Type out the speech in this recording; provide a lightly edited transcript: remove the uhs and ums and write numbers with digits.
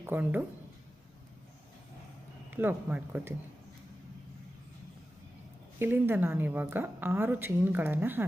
ಕೊಂಡು ಲಾಕ್ ಮಾಡ್ಕೋತೀನಿ. ಇಲ್ಲಿಂದ ನಾನಿವಾಗ 6 ಚೈನ್ಗಳನ್ನು.